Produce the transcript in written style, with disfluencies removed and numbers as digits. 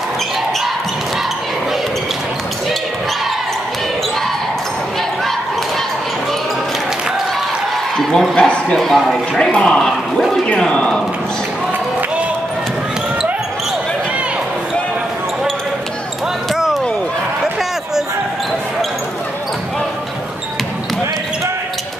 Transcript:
2-point basket by Trayvon Williams. Go! Good passes.